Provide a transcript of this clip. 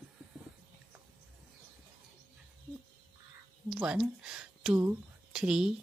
1 2 3।